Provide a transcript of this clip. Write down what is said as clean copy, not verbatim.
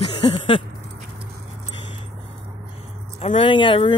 I'm running out of room.